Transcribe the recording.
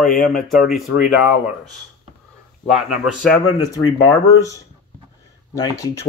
AM at $33. Lot number 7, the Three Barbers, 1920.